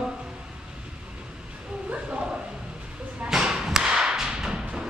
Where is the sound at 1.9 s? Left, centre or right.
Right.